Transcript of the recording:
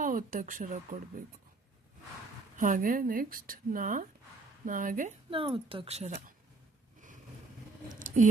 ಒತ್ತಕ್ಷರ ಕೊಡಬೇಕು. ಹಾಗೆ ನೆಕ್ಸ್ಟ್ ನಾ, ನಾಗೆ ನಾ ಒತ್ತಕ್ಷರ.